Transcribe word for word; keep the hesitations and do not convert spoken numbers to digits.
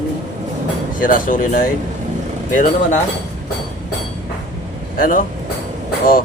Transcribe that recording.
Sira solenoid. Meron naman ha. Ano? Oh.